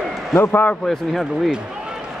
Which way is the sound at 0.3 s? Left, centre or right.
Left.